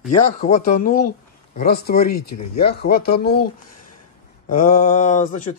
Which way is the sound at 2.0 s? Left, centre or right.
Left.